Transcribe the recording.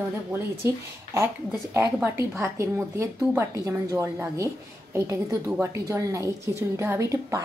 তোমাদের বলেছি এক বাটি ভাতের মধ্যে 2 বাটি যেমন জল লাগে, এইটা কিন্তু 2 বাটি জল না, এই খিচুড়িটা হবে একটু।